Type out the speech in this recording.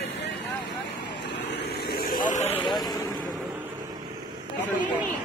Ini.